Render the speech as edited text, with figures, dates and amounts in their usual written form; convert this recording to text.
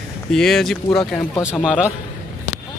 ये है जी पूरा कैंपस हमारा।